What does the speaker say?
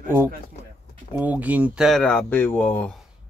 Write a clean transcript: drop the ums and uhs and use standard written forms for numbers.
U Gintera było.